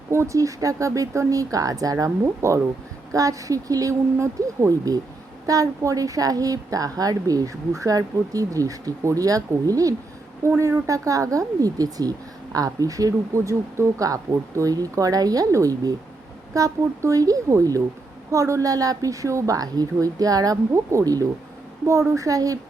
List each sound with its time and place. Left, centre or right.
0.1 s speech: right
2.2 s a woman's voice: right